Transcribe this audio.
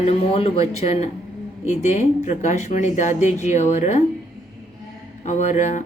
ಅನ್ಮೋಲ್ ವಚನ್ ಇದೆ ಪ್ರಕಾಶಮಣಿ ದಾದೀಜಿಯವರ. ಅವರ.